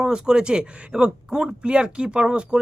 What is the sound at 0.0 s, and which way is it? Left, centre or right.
Speech, centre.